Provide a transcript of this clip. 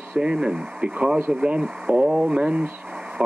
Sin, and because of them all men are.